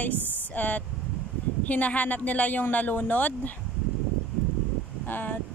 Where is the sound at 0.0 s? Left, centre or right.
Left.